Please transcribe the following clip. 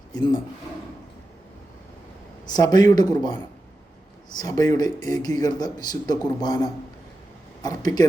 ഇന്ന് സഭയുടെ കുർബാന, സഭയുടെ ഏകീകൃത വിശുദ്ധ കുർബാന അർപ്പിക്കാൻ.